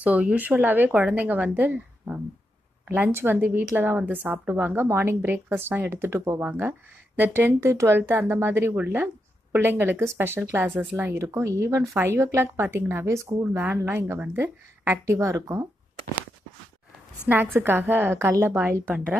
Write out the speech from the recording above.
So யூஸ்வலாகவே குழந்தைங்க வந்து lunch வந்து வீட்டில் தான் வந்து சாப்பிடுவாங்க. மார்னிங் பிரேக்ஃபாஸ்ட் தான் எடுத்துகிட்டு போவாங்க. இந்த 10th 12th அந்த மாதிரி உள்ள பிள்ளைங்களுக்கு ஸ்பெஷல் கிளாஸஸ்லாம் இருக்கும். ஈவன் 5 o'clock பார்த்தீங்கன்னாவே ஸ்கூல் வேன்லாம் இங்கே வந்து ஆக்டிவாக இருக்கும். ஸ்நாக்ஸுக்காக கடல பாயில் பண்ணுறேன்.